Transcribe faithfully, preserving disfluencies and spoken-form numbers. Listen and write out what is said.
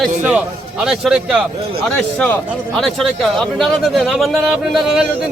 আড়াইশো আড়াইশো টাকা, আড়াইশো আড়াইশো টাকা। আপনি নাড়াতে দেন, আমার নাড়া আপনি নাড়া দেন।